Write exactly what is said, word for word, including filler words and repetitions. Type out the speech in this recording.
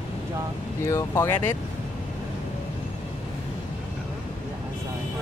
John. You forget it? Yeah, I'm sorry.